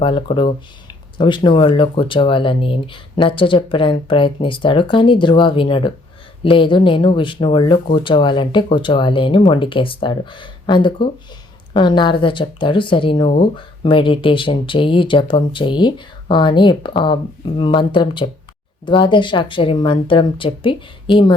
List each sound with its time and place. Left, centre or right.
0.0 s speech: left